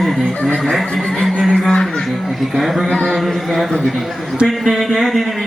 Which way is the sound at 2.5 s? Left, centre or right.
Centre.